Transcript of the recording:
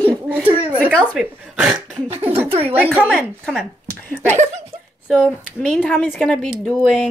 Lottery The girls people. Lottery Right, come in, come in. Right. So me and Tammy's gonna be doing.